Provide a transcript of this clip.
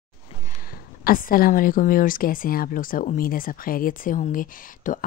अस्सलाम वालेकुम व्यूअर्स, कैसे हैं आप लोग सब? उम्मीद है सब खैरियत से होंगे। तो।